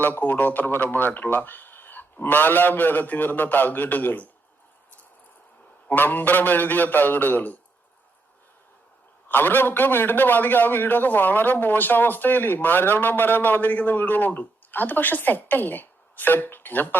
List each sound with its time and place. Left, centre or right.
0.0 s a man's voice: left
5.9 s a man's voice: left
9.3 s a man's voice: left